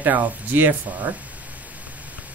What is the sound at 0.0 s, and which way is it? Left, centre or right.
Speech, right.